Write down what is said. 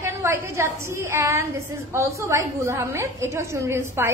And হোয়াইটে যাচ্ছি and this is also by Gul Ahmed. এটাও চুনরি inspired.